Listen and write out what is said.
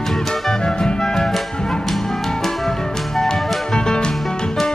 (no speech)